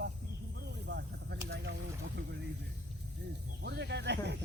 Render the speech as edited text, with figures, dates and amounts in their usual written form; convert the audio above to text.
বাস থেকে শুরু করে ওই বাস এতখানি জায়গা ও দখল করে নিয়েছে। এই জবর যে কায়দায়।